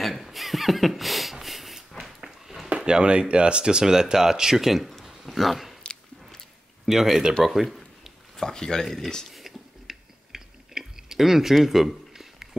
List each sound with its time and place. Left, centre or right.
0.0 s chuckle: centre
2.0 s a sound: centre
2.8 s speech: right
4.8 s a sound: centre
6.9 s speech: centre
8.4 s speech: centre
8.8 s speech: centre
9.3 s chewing: centre
11.5 s a sound: centre